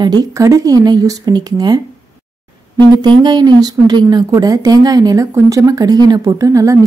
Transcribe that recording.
கடுகு எண்ணெய் யூஸ் பண்ணிக்கோங்க. நீங்கள் தேங்காய் எண்ணெய் யூஸ் பண்ணுறீங்கன்னா கூட தேங்காய் எண்ணெயில் கொஞ்சமாக கடுகு எண்ணெய் போட்டு நல்லா